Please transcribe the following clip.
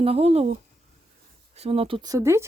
На голову. Ось вона тут сидить.